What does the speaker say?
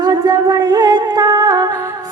जवळ येता.